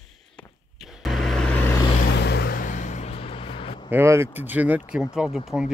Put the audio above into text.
Et ouais, les petites jeunettes qui ont peur de prendre des